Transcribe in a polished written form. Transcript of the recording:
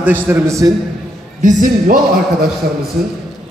Kardeşlerimizin, bizim yol arkadaşlarımızın.